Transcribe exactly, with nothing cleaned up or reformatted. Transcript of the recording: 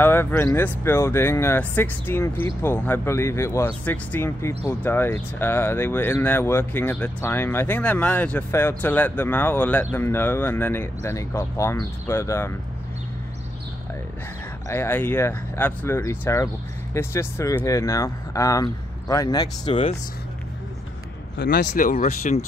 However, in this building, uh, sixteen people, I believe it was, sixteen people died. Uh, they were in there working at the time. I think their manager failed to let them out or let them know, and then it then it got bombed. But um, I, I, I yeah, absolutely terrible. It's just through here now. Um, right next to us, a nice little Russian